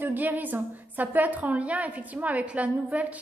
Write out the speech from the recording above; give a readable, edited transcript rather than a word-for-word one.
De guérison. Ça peut être en lien effectivement avec la nouvelle qui